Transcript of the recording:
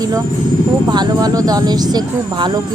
খুব ভালো ভালো দল এসছে, খুব ভালো।